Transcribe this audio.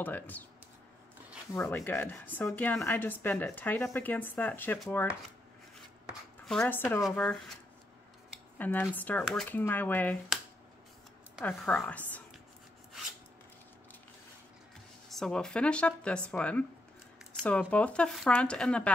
It really good. So again, I just bend it tight up against that chipboard, press it over, and then start working my way across. So we'll finish up this one. So both the front and the back.